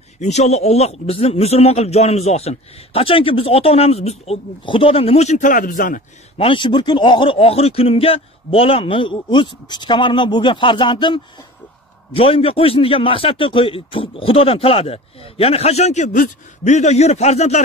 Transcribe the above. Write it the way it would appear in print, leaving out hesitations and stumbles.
Inshaalloh Alloh bizni musulmon qilib jonimizni olsin. Qachonki biz ota-onamiz biz Xudodan nima uchun tiladi bizani? Mana shu bir kun oxiri kunimga bolam, o'z pushti kamarimdan bo'lgan farzandim joyimga qo'ysin degan maqsadda Xudodan tiladi. Ya'ni qachonki biz bu yerda yurib farzandlar.